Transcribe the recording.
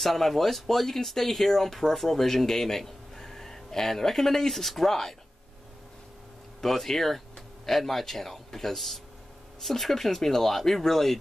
Sound of my voice? Well, you can stay here on Peripheral Vision Gaming. And I recommend that you subscribe. Both here and my channel, because subscriptions mean a lot. We really